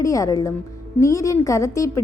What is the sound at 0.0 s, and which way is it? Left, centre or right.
A woman's voice, centre.